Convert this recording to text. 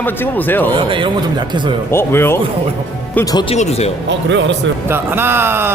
한번 찍어보세요. 약간 이런 거 좀 약해서요. 어, 왜요? 그럼 저 찍어주세요. 아, 그래요? 알았어요. 자, 하나.